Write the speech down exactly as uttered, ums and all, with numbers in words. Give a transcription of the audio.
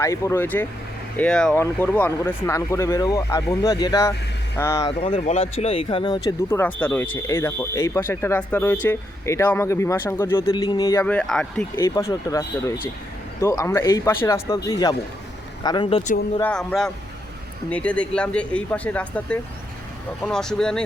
পাইপও রয়েছে, এ অন করবো, অন করে স্নান করে বেরোবো। আর বন্ধুরা, যেটা তোমাদের বলার ছিল, এখানে হচ্ছে দুটো রাস্তা রয়েছে। এই দেখো, এই পাশে একটা রাস্তা রয়েছে, এটাও আমাকে ভীমাশঙ্কর জ্যোতির্লিঙ্গ নিয়ে যাবে। আর ঠিক এই পাশেও একটা রাস্তা রয়েছে। তো আমরা এই পাশের রাস্তাতেই যাব। কারণটা হচ্ছে বন্ধুরা, আমরা নেটে দেখলাম যে এই পাশের রাস্তাতে কোনো অসুবিধা নেই।